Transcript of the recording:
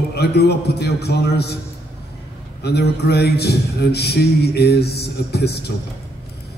I grew up with the O'Connors, and they were great, and she is a pistol.